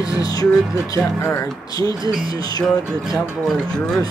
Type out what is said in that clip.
Jesus destroyed the Temple of Jerusalem.